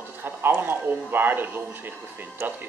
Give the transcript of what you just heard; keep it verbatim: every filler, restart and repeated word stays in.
Want het gaat allemaal om waar de zon zich bevindt. Dat is.